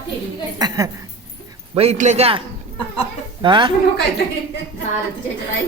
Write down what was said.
बघितले का? हा.